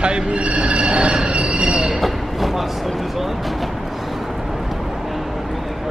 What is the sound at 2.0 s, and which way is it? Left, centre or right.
Train, centre.